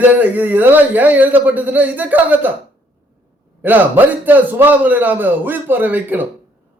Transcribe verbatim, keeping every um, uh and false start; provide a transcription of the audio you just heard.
இதெல்லாம் ஏன் எழுதப்பட்டதுன்னா இதற்காகத்தான். ஏன்னா மரித்த சுபாவங்களை நாம் உயிர் பெற வைக்கணும்.